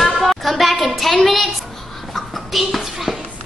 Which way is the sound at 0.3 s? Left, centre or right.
Centre.